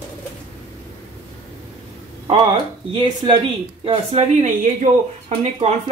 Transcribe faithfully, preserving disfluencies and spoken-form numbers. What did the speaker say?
और ये slurry, slurry नहीं, ये जो हमने कॉर्नफ्लोर।